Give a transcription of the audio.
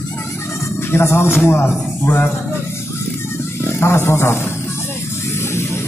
Kita salam semua buat para sponsor.